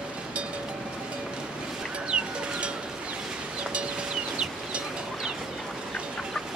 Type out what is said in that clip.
(no speech)